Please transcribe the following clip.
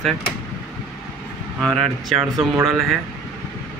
है। RR 400 model है।